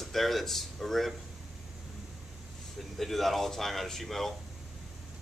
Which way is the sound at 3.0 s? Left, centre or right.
Centre.